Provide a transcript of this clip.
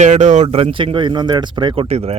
ಎರಡು ಡ್ರಂಚಿಂಗು, ಇನ್ನೊಂದೆರಡು ಸ್ಪ್ರೇ ಕೊಟ್ಟಿದ್ರೆ.